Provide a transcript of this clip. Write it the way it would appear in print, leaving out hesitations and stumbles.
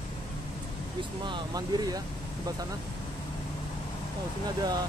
Wisma Mandiri ya, sebelah sana. Oh, sini ada.